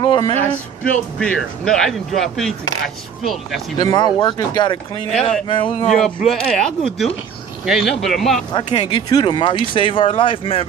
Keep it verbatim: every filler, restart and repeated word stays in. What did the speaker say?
Floor, man. I spilled beer. No, I didn't drop anything. I spilled it. That's even Then my worse. Workers gotta clean it up, man. What's wrong? Yeah, blood. Hey, I go do it. Ain't nothing but a mop. I can't get you to mop. You save our life, man.